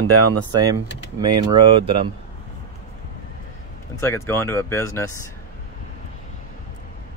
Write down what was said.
Down the same main road that I'm, looks like it's going to a business.